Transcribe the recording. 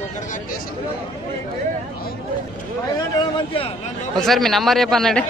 ఒకసారి మీ నంబర్ చెప్పండి.